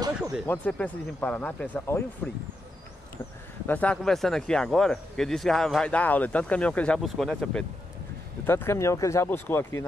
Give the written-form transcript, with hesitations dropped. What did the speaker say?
Vai chover. Quando você pensa em vir para Paraná, pensa, olha o frio. Nós estávamos conversando aqui agora, que ele disse que vai dar aula, tanto caminhão que ele já buscou, né, seu Pedro? De tanto caminhão que ele já buscou aqui.